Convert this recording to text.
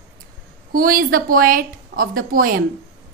Who is the poet of the poem?